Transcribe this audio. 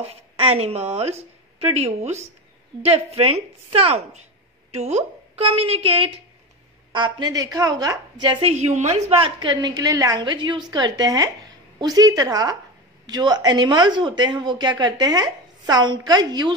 Animals produce different sounds to communicate. आपने देखा होगा जैसे ह्यूमंस बात करने के लिए लैंग्वेज यूज करते हैं, उसी तरह जो एनिमल्स होते हैं वो क्या करते हैं, साउंड का यूज।